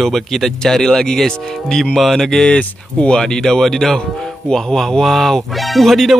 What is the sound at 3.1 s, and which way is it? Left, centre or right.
Speech, centre.